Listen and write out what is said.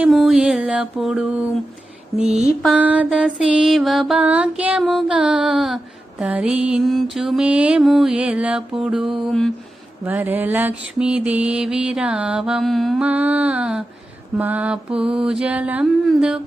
ఎల్లప్పుడూ. నీ పాద సేవ భాగ్యముగా తరించు మేము ఎల్లప్పుడూ. వరలక్ష్మీదేవి రావమ్మా మా పూజలందుకో.